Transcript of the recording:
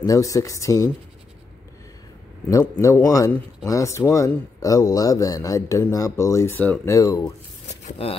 No 16. Nope, no 1. Last one, 11. I do not believe so. No.